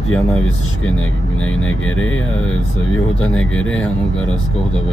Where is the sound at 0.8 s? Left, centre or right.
Left.